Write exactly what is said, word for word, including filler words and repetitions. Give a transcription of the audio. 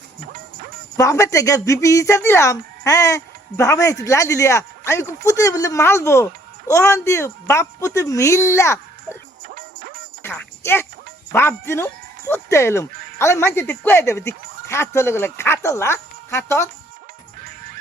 বাপের থেকে বিপি ইচ্ছা দিলাম, হ্যাঁ বাবা লা দিলিয়া আমি খুব পুতে বলে মালবো, ওখান দিয়ে বাপ পুতে মিললা এ বাপ দিন পুতে এলাম। আরে মানছে কয়ে দেবে খাতলে গেলে খাতলা খাতল।